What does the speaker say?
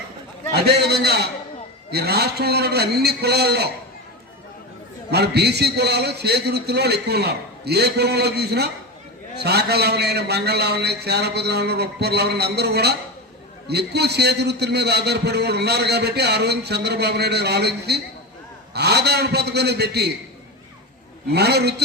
అదేవిధంగా ఈ రాష్ట్రంలో ఉన్నటువంటి అన్ని కులాల్లో మన బీసీ కులాలు చేతి వృత్తిలో ఎక్కువ ఉన్నారు. ఏ కులంలో చూసినా శాఖలవనైనా, మంగళవనైనా, చేరపతులు, రొప్పర్లు అందరూ కూడా ఎక్కువ చేతి వృత్తుల మీద ఆధారపడి వాళ్ళు ఉన్నారు. కాబట్టి ఆ రోజు చంద్రబాబు నాయుడు గారు ఆలోచించి ఆదరణ పథకాన్ని పెట్టి మన వృత్తి.